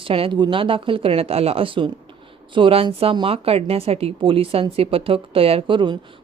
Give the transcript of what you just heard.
ठाण्यात गुन्हा दाखल करण्यात आला असून चोरांचा माग काढण्यासाठी पोलिसांचे पथक तयार करून.